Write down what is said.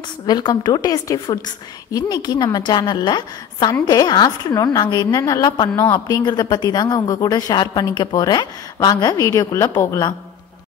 Welcome to Tasty Foods. இன்றைக்கி நம்ம சேனலில் சண்டே ஆஃப்டர்நூன் நாங்கள் என்னென்னலாம் பண்ணோம் அப்படிங்கிறத பற்றி தாங்க உங்கள் கூட ஷேர் பண்ணிக்க போகிறேன். வாங்க வீடியோக்குள்ளே போகலாம்.